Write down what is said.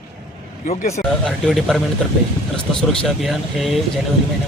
योग्य. RTO डिपार्टमेंटतर्फे रस्ता सुरक्षा अभियान हे जानेवारी महिन्यामध्ये.